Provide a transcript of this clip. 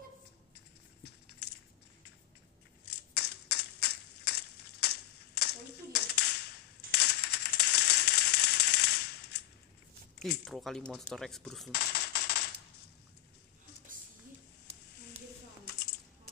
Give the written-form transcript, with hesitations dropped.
Oh, itu dia. Ih, pro kali Monster X Bruce. Apa sih? Anjir kali.